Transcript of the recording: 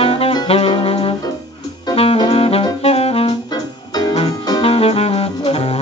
(no speech)